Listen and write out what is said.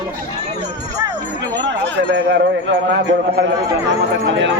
గారు ఎక్కడన్నా గుడి ముంగడికి.